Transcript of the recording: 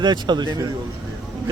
Çalışıyor. Demir yolculuğu.